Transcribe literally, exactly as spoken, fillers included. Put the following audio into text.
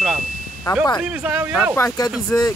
Rapaz, Meu primo Israel e eu. Rapaz, quer dizer,